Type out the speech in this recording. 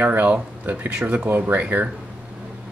URL, the picture of the globe right here.